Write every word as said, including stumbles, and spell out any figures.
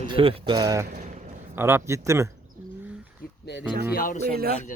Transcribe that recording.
Tüh be. Arap gitti mi? Gitmedi. İki yavru sandalye.